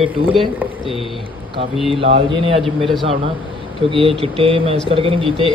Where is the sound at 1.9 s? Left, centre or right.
Right.